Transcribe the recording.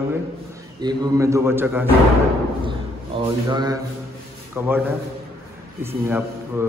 एक रूम में दो बच्चा का है। और इधर है कवर्ड है, इसमें आप।